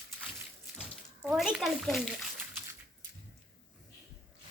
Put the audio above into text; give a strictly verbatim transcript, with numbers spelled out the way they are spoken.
ഓടിക്കളിക്കുന്നത്.